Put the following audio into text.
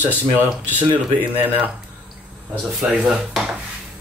Sesame oil, just a little bit in there now as a flavour.